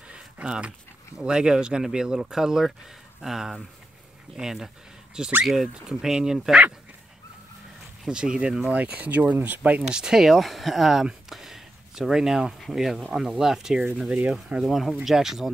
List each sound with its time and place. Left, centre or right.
0.1 s speech: centre
8.1 s speech: centre
9.8 s speech: centre
11.2 s a sound: centre
12.5 s speech: centre